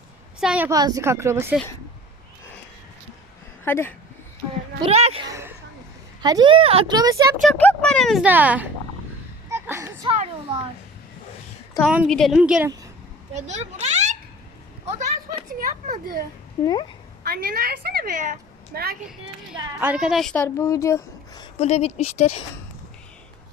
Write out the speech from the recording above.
Sen yap azıcık akrobasi. Hadi. Burak. Hadi akrobasi yapacak yok mu aranızda? Bir dakika, bizi çağırıyorlar. Tamam gidelim gelin. Ya dur Burak. O daha tuvaletini yapmadı. Ne? Anneni arasana be. Merak ettim de. Arkadaşlar bu video burada bitmiştir.